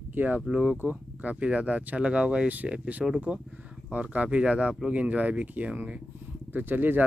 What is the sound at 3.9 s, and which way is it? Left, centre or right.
Speech, right.